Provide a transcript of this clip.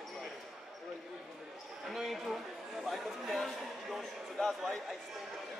No, you too. Yeah, but I just can't shoot. He don't shoot, so that's why I stay.